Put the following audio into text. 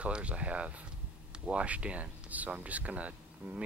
Colors I have washed in, so I'm just gonna